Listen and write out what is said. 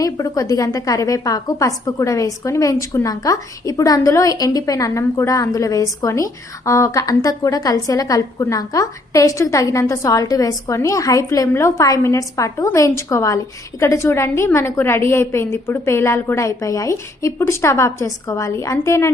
ఇప్పుడు కొద్దిగంత కరివేపాకు, పసుపు కూడా వేసుకొని వేయించుకున్నాక ఇప్పుడు అందులో ఎండిపోయిన అన్నం కూడా అందులో వేసుకొని అంతా కూడా కలిసేలా కలుపుకున్నాక టేస్ట్కి తగినంత సాల్ట్ వేసుకొని హై ఫ్లేమ్లో 5 మినిట్స్ పాటు వేయించుకోవాలి. ఇక్కడ చూడండి, మనకు రెడీ అయిపోయింది. ఇప్పుడు పేలాలు కూడా అయిపోయాయి. ఇప్పుడు స్టవ్ ఆఫ్ చేసుకోవాలి. అంతేనండి.